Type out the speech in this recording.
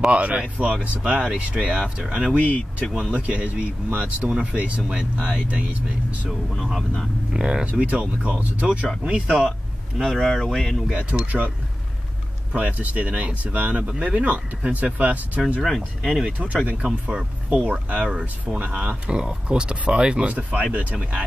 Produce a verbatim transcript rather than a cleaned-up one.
Battery. Try to flog us a battery straight after. And we took one look at his wee mad stoner face and went, aye, dinghies, mate. So we're not having that. Yeah. So we told him to call us a tow truck. And we thought, another hour of waiting, we'll get a tow truck. Probably have to stay the night in Savannah, but maybe not. Depends how fast it turns around. Anyway, tow truck didn't come for four hours, four and a half. Oh, close to five, man. Close to five by the time we